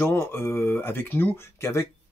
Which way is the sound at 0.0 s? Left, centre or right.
Left.